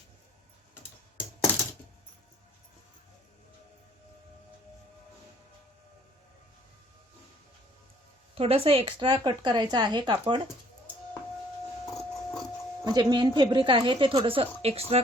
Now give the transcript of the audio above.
थोडंसं extra cut करायचं आहे कापड, म्हणजे मेन फॅब्रिक आहे ते थोडंसं एक्स्ट्रा.